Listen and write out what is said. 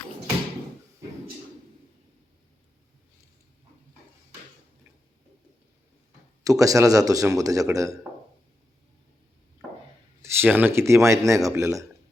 तू कशाला जातो शंभू त्याच्याकडं? शहाणं किती माहीत नाही का आपल्याला?